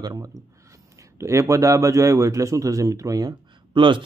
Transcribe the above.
હતું. તો એ પદ આ બાજુ આવ્યો એટલે શું થશે મિત્રો? અહીંયા પ્લસ.